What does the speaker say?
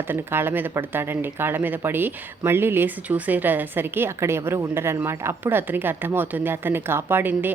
అతని కాళ్ళ మీద పడతాడండి. కాళ్ళ మీద పడి మళ్ళీ లేచి చూసేసరికి అక్కడ ఎవరు ఉండరనమాట. అప్పుడు అతనికి అర్థమవుతుంది అతన్ని కాపాడింది.